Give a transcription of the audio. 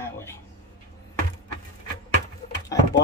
That way. I bought.